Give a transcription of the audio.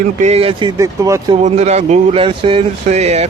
পেয়ে গেছি, দেখতে পাচ্ছ বন্ধুরা, গুগল অ্যাডসেন্স।